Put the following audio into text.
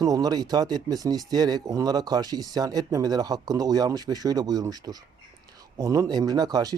Onlara itaat etmesini isteyerek onlara karşı isyan etmemeleri hakkında uyarmış ve şöyle buyurmuştur. Onun emrine karşı